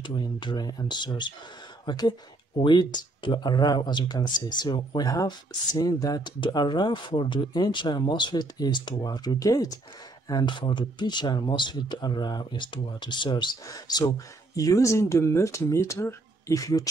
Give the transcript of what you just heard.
Between drain and source, okay, with the arrow, as you can see. So we have seen that the arrow for the N-channel MOSFET is toward the gate, and for the P-channel MOSFET the arrow is toward the source. So using the multimeter, if you